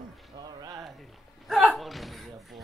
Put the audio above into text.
All right.